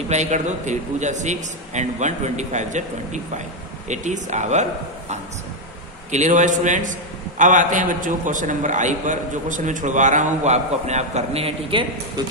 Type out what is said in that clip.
Multiply कर दो, 3 2 जा 6 एंड 125 जा 25। It is our answer. Clear हुआ स्टूडेंट्स? अब आते हैं बच्चों question number I पर। जो क्वेश्चन मैं छुड़वा रहा हूँ वो आपको अपने आप करने हैं, ठीक है, क्योंकि।